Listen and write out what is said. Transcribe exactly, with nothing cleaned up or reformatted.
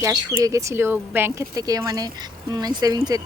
Cash ফুরিয়ে গেছিলো ব্যাংকের থেকে, মানে সেভিংসের।